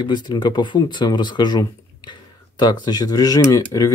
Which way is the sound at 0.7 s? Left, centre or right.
Left.